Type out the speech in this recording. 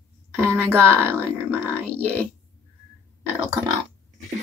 And I got eyeliner in my eye, yay. That'll come out.